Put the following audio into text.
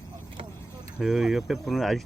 옆에 분은 아직.